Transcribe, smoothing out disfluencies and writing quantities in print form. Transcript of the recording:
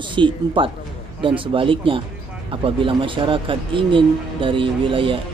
4 dan sebaliknya apabila masyarakat ingin dari wilayah.